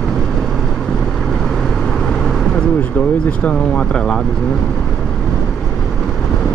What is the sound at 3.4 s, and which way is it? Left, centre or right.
Speech, centre.